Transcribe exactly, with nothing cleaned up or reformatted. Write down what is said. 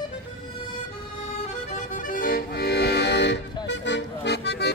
(no speech)